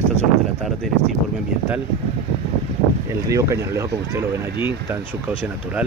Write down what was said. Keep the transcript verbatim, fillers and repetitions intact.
Estas horas de la tarde en este informe ambiental. El río Cañaveralejo, como ustedes lo ven allí, está en su cauce natural.